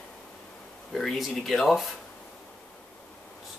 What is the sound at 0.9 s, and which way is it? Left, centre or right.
Speech, centre.